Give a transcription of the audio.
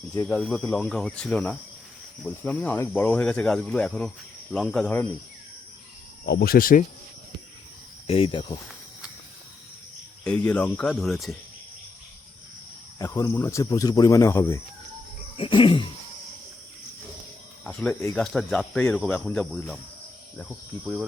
যে গাছগুলোতে লঙ্কা হচ্ছিল না, বলছিলাম না অনেক বড় হয়ে গেছে গাছগুলো, এখনও লঙ্কা ধরেনি। অবশেষে এই দেখো, এই যে লঙ্কা ধরেছে। এখন মনে হচ্ছে প্রচুর পরিমাণে হবে। আসলে এই গাছটার জাতটাই এরকম, এখন যা বুঝলাম। দেখো কি পরিমাণে।